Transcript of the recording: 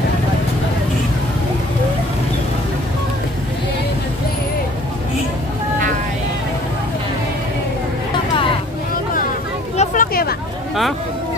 Ngevlog ya, Pak? Hah?